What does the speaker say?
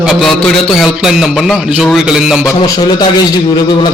আপনার তো এটা তো হেল্পলাইন নাম্বার না, জরুরিকালীন নাম্বার। সমস্যা হলে তো আগে এসডিপিও।